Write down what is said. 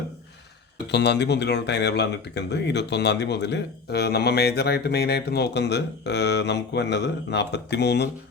21-ാം തീയതി മുതലുള്ള ടൈം ടേബിളാണ് ഇട്ടിരിക്കുന്നത്. 21-ാം തീയതി മുതൽ നമ്മൾ മേജറായിട്ട് മെയിനായിട്ട് നോക്കുന്നത് നമുക്ക് വന്നത് 43.